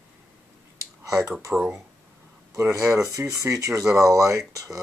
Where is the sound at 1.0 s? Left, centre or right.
Right.